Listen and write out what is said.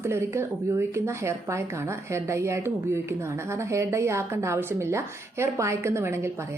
ഒരിക്കൽ ഉപയോഗിക്കുന്ന ഹെയർ പാക്കാണ്, ഹെയർ ഡൈ ആയിട്ടും ഉപയോഗിക്കുന്നതാണ്. കാരണം ഹെയർ ഡൈ ആക്കേണ്ട ആവശ്യമില്ല, ഹെയർ പായ്ക്കെന്ന് വേണമെങ്കിൽ പറയാം.